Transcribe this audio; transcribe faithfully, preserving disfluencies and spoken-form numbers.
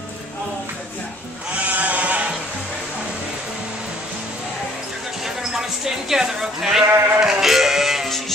They're gonna, they're gonna want to stay together, okay? She's